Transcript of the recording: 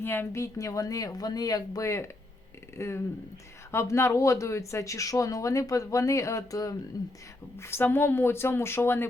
Амбітні, вони якби обнародуються чи що. Ну вони от, в самому цьому, що вони.